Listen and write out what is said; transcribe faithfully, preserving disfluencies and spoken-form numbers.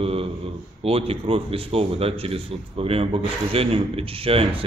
плоть и кровь Христову, да, через вот, во время богослужения мы причащаемся.